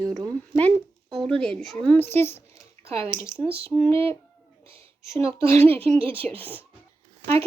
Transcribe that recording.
Ben oldu diye düşünüyorum ama siz karar vereceksiniz. Şimdi şu noktalarını yapayım, geçiyoruz.